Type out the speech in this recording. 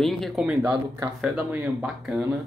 Bem recomendado, café da manhã bacana.